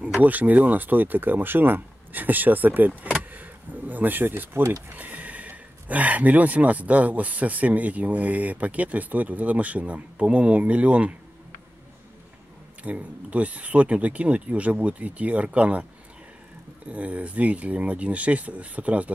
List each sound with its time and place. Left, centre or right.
0.2 s speech: right
4.9 s speech: right
12.8 s speech: right